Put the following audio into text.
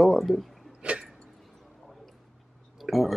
Up, bitch. All right.